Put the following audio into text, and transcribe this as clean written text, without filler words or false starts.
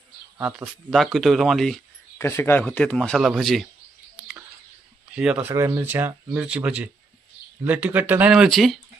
आता दाखवतो तुम्हाला कसे काय होतेत मसाला भजी. ही आता सगळ्या मिरच्या, मिरची भजी. लय तिखट तर नाही ना मिरची?